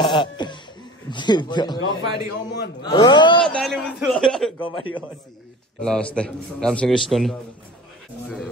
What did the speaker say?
गफाडी अमन। ओ दाइले बुझ्नुभयो, गफाडी अमन। ल हस् दाइ, राम्रोसँग रेस्ट गर्नु।